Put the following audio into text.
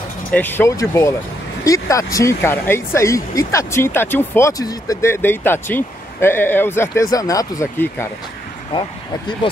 É show de bola. Itatim, cara, é isso aí. Itatim, Itatim, um forte de Itatim é os artesanatos aqui, cara. Tá? Aqui